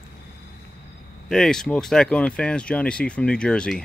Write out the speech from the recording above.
Hey, Smokestack owning fans, Johnny C from New Jersey.